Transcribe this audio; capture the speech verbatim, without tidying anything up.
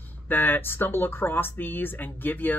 that stumble across these and give you